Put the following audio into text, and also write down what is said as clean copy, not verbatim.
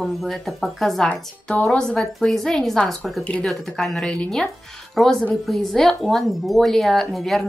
Бы это показать, то розовый от Paese, я не знаю, насколько перейдет эта камера или нет, розовый Paese, он более, наверное,